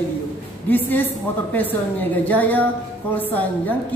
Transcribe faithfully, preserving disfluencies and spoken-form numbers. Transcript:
This is Motor Vessel Niaga Jaya, call sign Yankee.